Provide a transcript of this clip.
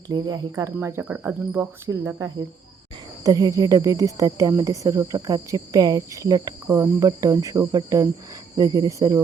घेतलेले आहे, कारण माझ्याकडं अजून बॉक्स शिल्लक आहेत. तर हे जे डबे दिसतात त्यामध्ये सर्व प्रकारचे पॅच, लटकन, button, show button वगैरे सर्व.